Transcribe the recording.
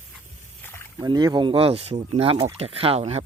วันนี้ผมก็สูบน้ำออกจากข้าวนะครับ